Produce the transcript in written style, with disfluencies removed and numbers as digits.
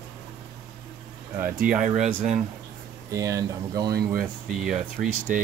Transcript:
DI resin, and I'm going with the three-stage.